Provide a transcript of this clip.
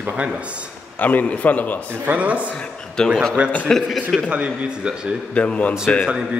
Behind us. I mean, in front of us. In front of us? Don't watch We have two Italian beauties, actually. Them ones there. Two Italian beauties.